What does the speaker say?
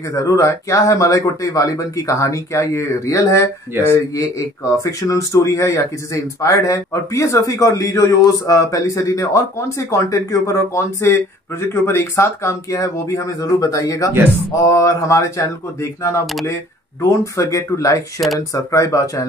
जरूर आए। क्या है मलाईकोट्टई वालिबन की कहानी, क्या ये रियल है, ये एक फिक्शनल स्टोरी है या किसी से इंस्पायर्ड है? और PS Rafiq और लीजो जोस पेलिसेरी ने और कौन से कंटेंट के ऊपर और कौन से प्रोजेक्ट के ऊपर एक साथ काम किया है वो भी हमें जरूर बताइएगा। और हमारे चैनल को देखना ना भूले। Don't forget to like, share and subscribe our channel.